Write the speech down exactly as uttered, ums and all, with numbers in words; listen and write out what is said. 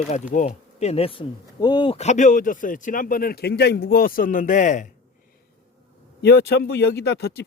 가지고 빼냈습니다. 오, 가벼워졌어요. 지난번에는 굉장히 무거웠었는데 여 전부 여기다 덧집.